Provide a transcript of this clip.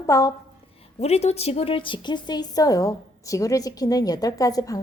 방법. 우리도 지구를 지킬 수 있어요. 지구를 지키는 8가지 방법.